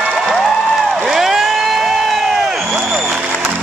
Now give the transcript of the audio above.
Yeah!